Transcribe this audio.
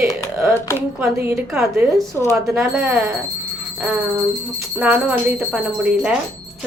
Think வந்து இருக்காது. So அதனால் நானும் வந்து இதை பண்ண முடியல.